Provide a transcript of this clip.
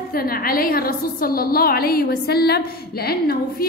عليها الرسول صلى الله عليه وسلم لأنه في.